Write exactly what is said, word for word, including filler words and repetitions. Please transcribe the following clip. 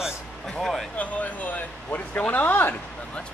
Ahoy. Ahoy, hoy. What is going on? Not much.